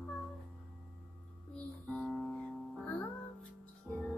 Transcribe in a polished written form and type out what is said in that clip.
We loved you.